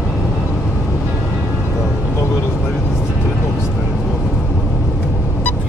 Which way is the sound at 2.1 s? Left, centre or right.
Left.